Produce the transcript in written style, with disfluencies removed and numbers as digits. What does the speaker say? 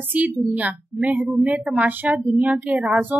हसी दुनिया, महरूम तमाशा दुनिया के राजों।